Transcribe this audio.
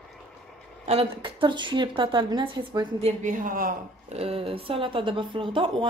أنا كثرت شوية البطاطا البنات حيت بغيت ندير بها سلطة دابا في الغداء.